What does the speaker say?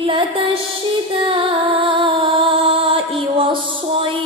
رحلة الشتاء والصيف.